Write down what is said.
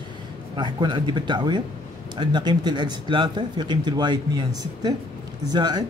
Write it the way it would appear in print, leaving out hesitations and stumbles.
راح يكون عندي بالتعويض عندنا قيمة ال x 3 في قيمة ال y 2 6 زائد.